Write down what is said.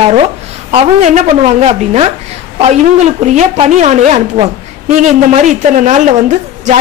யாரோ அவங்க என்ன பண்ணுவாங்க அப்படின்னா இவங்களுக்குரிய பணி ஆணையை அனுப்புவாங்க. நீங்கள் இந்த மாதிரி இத்தனை நாளில் வந்து.